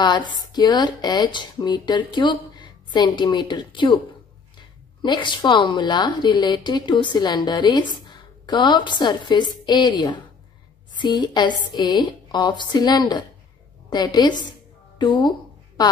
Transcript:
R square h meter cube centimeter cube. Next formula related to cylinder is curved surface area, CSA of cylinder, that is 2 pi.